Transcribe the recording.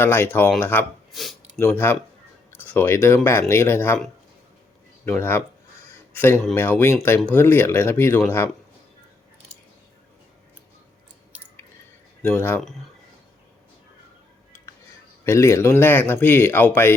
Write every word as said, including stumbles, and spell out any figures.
ไหล่ทองนะครับ ดูนะครับ สวยเดิมแบบนี้เลยนะครับ ดูนะครับ เส้นขนแมววิ่งเต็มพื้นเหรียญเลยนะพี่ดูนะครับ ดูนะครับ เป็นเหรียญรุ่นแรกนะพี่เอาไป